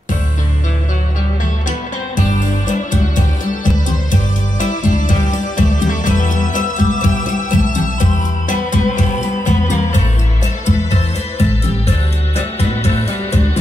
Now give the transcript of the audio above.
(no speech)